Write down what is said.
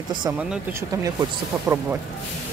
Это самое, но это что-то мне хочется попробовать.